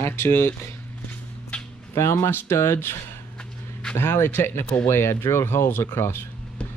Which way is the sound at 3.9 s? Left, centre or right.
Left.